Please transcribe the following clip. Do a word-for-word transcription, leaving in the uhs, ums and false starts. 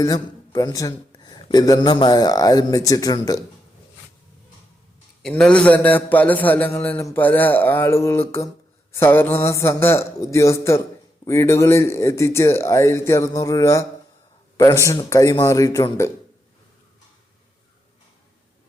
Pension വിതരണം ആരംഭിച്ചിട്ടുണ്ട്. ഇന്നലെ തന്നെ പല സ്ഥലങ്ങളിലും പല ആളുകൾക്കും സഹകരണ സംഘ ഉദ്യോഗസ്ഥർ വീടുകളിൽ എത്തിച്ച് ആയിരത്തി അറുന്നൂറ് രൂപ പെൻഷൻ കൈമാറിയിട്ടുണ്ട്.